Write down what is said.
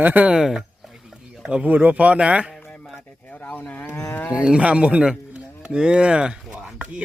อ พูดว่าเพราะนะ ไม่มาแต่แถวเรานะ มาหมดเลยเนี่ย หวานเจี๊ย